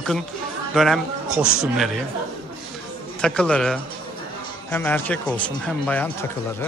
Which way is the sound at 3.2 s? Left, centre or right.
Centre.